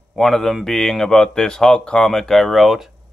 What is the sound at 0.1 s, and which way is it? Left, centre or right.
Speech, centre.